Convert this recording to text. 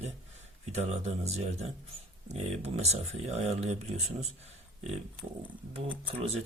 Vidaladığınız yerden bu mesafeyi ayarlayabiliyorsunuz. Bu klozet.